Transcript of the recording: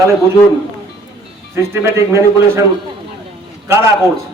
তাহলে বুঝুন systematic manipulation কারা করছে।